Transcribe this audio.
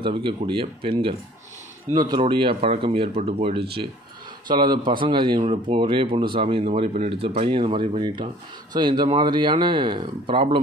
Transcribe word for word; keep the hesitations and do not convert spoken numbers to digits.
தவிக்கக்கூடிய பெண்கள், இன்னொருத்தருடைய பழக்கம் ஏற்பட்டு போயிடுச்சு. ஸோ அல்லது பசங்க என்னோட ஒரே பொண்ணு சாமி இந்த மாதிரி பண்ணிடுச்சு, பையன் இந்த மாதிரி பண்ணிட்டான். ஸோ இந்த மாதிரியான ப்ராப்ளம்.